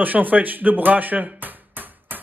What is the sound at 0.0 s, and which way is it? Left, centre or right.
Music, right.